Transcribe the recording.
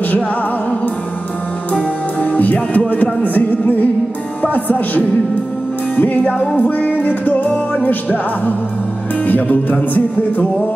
Я твой транзитный пассажир, меня, увы, никто не ждал. Я был транзитный твой.